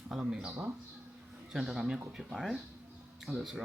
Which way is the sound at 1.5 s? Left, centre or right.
Centre.